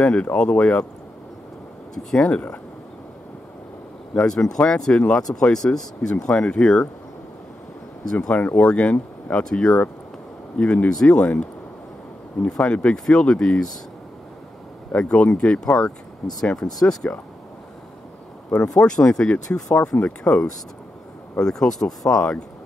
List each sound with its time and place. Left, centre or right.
0.0 s speech: centre
2.0 s speech: centre
4.1 s speech: centre
8.1 s speech: centre
8.4 s speech: left
15.0 s speech: centre
18.9 s speech: centre